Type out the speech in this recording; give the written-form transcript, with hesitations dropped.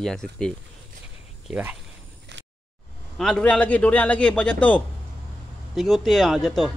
Durian sutik. Okey, bye. Ha, durian lagi, durian lagi, buat jatuh. Tiga uti jatuh.